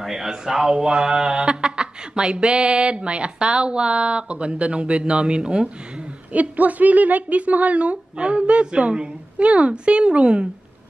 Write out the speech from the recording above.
May asawa. My bed, my asawa. Kaganda ng bed namin, oh. It was really like this, mahal, no? Yeah, Our bed ba? same Room. Yeah, same room.